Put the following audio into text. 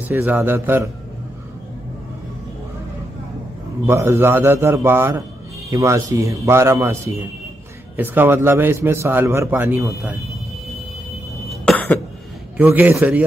से ज़्यादातर बारहमासी हैं। इसका मतलब है इसमें साल भर पानी होता है, क्योंकि दरिया।